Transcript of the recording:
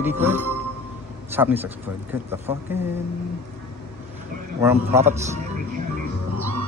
80 quid? 76 quid. Get the fucking... We're on profits.